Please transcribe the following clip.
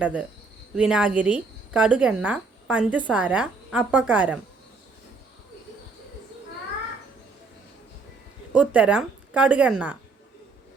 വിനാഗിരി, കടുകെണ്ണ, പഞ്ചസാര, അപ്പക്കാരം. ഉത്തരം കടുകെണ്ണ.